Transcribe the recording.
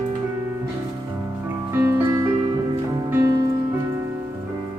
(no speech)